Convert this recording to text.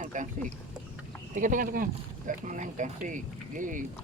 Tansik. Teka, teka, teka. Taas mo na yung tansik. Sige.